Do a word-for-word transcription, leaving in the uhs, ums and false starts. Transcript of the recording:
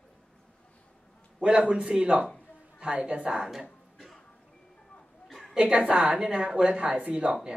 เวลาคุณซีร็อกซ์ถ่ายเอกสารเนี่ย เอกสารเนี่ยนะฮะเวลาถ่ายซีร็อกซ์เนี่ย